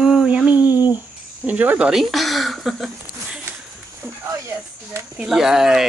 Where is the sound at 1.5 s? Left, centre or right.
Right.